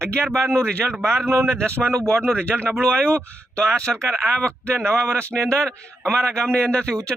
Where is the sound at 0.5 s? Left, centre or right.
Centre.